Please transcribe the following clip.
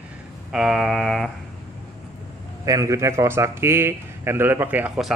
Hand gripnya Kawasaki, handle-nya pakai Akko.